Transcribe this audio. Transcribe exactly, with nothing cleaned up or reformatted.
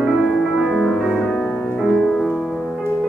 (no speech)